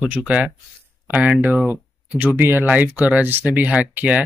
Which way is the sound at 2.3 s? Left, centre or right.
Right.